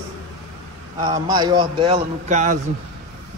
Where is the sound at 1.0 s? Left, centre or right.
Centre.